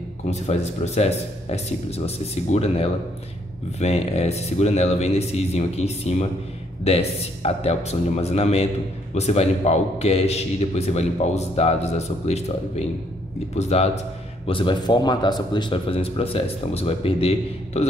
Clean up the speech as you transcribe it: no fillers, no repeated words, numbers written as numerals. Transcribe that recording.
Como se faz esse processo? É simples, você segura nela, vem nesse izinho aqui em cima, desce até a opção de armazenamento, você vai limpar o cache e depois você vai limpar os dados da sua Play Store. Vem, limpa os dados, você vai formatar a sua Play Store fazendo esse processo. Então você vai perder todas